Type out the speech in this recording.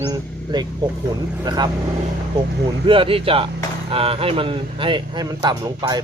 เหล็ก6หุ่นนะครับ6หุ่นเพื่อที่จะ ให้มันต่ำลงไป